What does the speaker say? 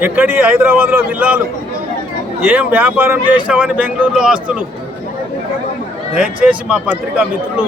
ఎక్కడి హైదరాబాద్లో విల్లాలు, ఏం వ్యాపారం చేసామని బెంగళూరులో ఆస్తులు? దయచేసి మా పత్రికా మిత్రులు.